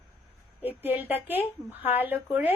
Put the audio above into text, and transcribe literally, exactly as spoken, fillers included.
এই তেলটাকে ভালো করে।